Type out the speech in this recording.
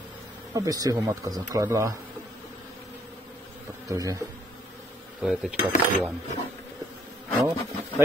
Aby si ho matka zakladla, protože to je teďka cílem. No.